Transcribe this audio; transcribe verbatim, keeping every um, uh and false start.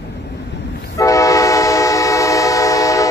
(no speech)